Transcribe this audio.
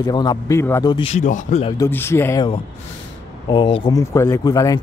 Vedeva una birra 12 dollari, 12 euro, o comunque l'equivalente.